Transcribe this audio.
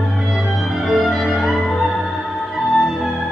(no speech)